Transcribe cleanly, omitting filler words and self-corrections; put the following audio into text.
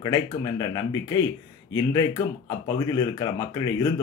கிடைக்கும் என்ற நம்பிக்கை இன்றைக்கும் அப்பகுதியில் இருக்கிற மக்களிடையே இருந்து.